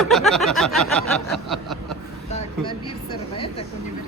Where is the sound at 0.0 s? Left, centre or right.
Centre.